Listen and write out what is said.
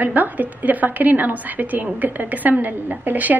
علبة. إذا فاكرين أنا وصاحبتي قسمنا الأشياء.